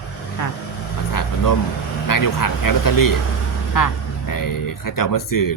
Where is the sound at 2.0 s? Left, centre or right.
Left.